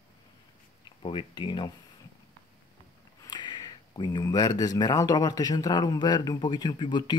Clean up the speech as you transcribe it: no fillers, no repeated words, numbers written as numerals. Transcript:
Un pochettino. Quindi un verde smeraldo alla parte centrale, un verde un pochettino più bottiglia.